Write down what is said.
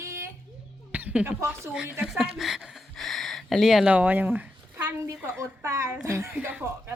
กระเพาะสูงอยู่จังซั่น อเลียรอยังวะ พังดีกว่าอดตายกระเพาะก็